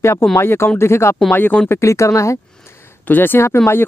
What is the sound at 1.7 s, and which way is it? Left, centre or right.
Speech, left.